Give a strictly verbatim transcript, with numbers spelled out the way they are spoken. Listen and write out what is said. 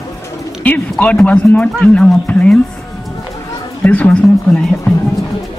If God was not in our plans, this was not going to happen.